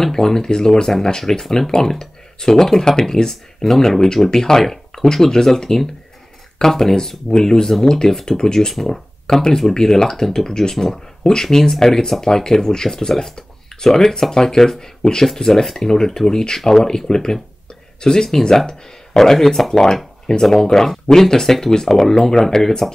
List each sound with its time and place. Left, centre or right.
0.0 s speech: centre